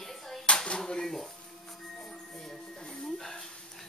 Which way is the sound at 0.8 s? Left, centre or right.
Centre.